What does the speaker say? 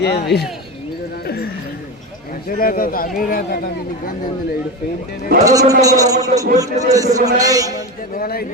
11వ round పూర్తి చేసుకున్నాయి.